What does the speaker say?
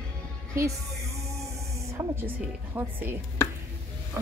He's, how much is he? Let's see.